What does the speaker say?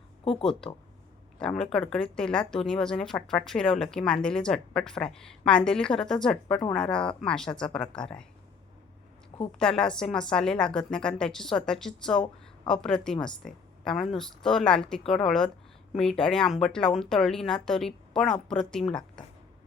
Cook होतो. त्यामुळे कडकडीत तेलात दोन्ही बाजूने फटफट फिरवलं की मांदेली झटपट फ्राय. मांदेली खरं तर झटपट होणारा माशाचा प्रकार आहे. खूप त्याला असे मसाले लागत नाही, कारण त्याची स्वतःची चव अप्रतिम असते. त्यामुळे नुसतं लाल तिखट, हळद, मीठ आणि आंबट लावून तळली ना तरी पण अप्रतिम लागतात.